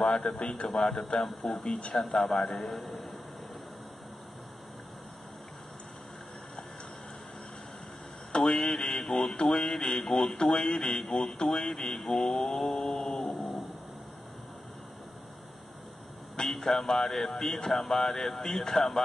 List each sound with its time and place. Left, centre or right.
0.0 s a man's voice: centre
0.7 s a man's voice: centre
8.3 s a man's voice: left
12.0 s mantra: centre
13.3 s a sound: centre
16.4 s speech: centre